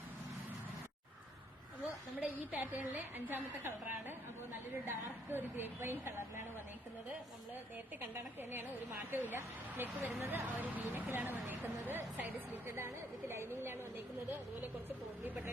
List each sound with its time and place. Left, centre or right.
2.5 s a woman's voice: right
8.1 s a woman's voice: right